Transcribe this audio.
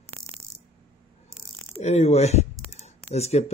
Anyway, let's get